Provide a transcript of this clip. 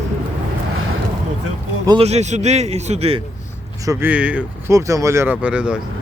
Положи сюди і сюди, щоб і хлопцям Валера передати.